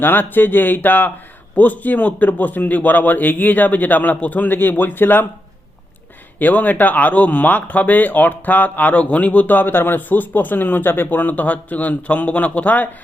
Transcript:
জানাচ্ছে যে এইটা পশ্চিম উত্তর পশ্চিম দিক বরাবর এগিয়ে যাবে, যেটা আমরা প্রথম থেকেই বলছিলাম, এবং এটা আরও মার্কড হবে, অর্থাৎ আরও ঘনীভূত হবে। তার মানে সুস্পষ্ট নিম্নচাপে পরিণত হচ্ছে সম্ভাবনা কোথায়?